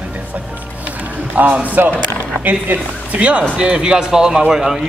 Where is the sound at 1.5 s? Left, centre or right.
Right.